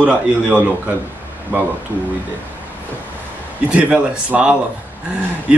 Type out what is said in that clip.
Ili ono kad malo tu ide vele slalom.